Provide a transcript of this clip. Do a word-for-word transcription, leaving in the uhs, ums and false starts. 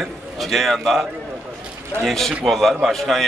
Ceyhan'da Gençlik Kolları Başkan.